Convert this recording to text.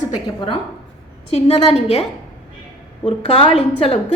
தைக்க போகிறோம். சின்னதாக நீங்கள் ஒரு 1/4 இன்ச் அளவுக்கு.